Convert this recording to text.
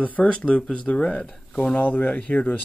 The first loop is the red, going all the way out here to a